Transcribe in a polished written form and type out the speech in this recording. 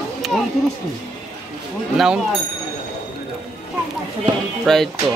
না, প্রায় তো।